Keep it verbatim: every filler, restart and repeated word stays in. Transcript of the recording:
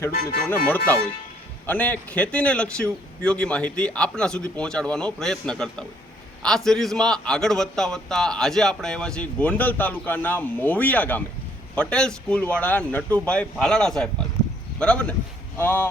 ખેડૂત મિત્રોને મળતા હોય છે અને ખેતીને લક્ષી ઉપયોગી માહિતી આપના સુધી પહોંચાડવાનો પ્રયત્ન કરતા હોય. આ સિરીઝમાં આગળ વધતા વધતા આજે આપણે આવ્યા છીએ ગોંડલ તાલુકાના મોવિયા ગામે પટેલ સ્કૂલવાળા નટુભાઈ ભાલાળા સાહેબ પાસે, બરાબર ને? અ,